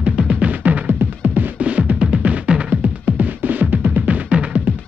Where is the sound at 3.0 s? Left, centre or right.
Right.